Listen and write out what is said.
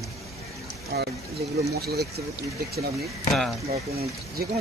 আর যেগুলো মশলা দেখছেন আপনি, হ্যাঁ, বা কোনো যে কোনো।